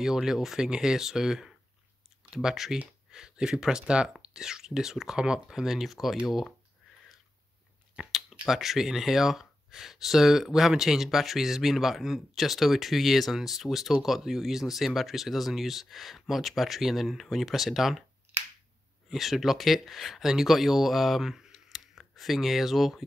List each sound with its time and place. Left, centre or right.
0.0 s speech: centre
8.5 s speech: centre
19.0 s speech: centre
21.7 s speech: centre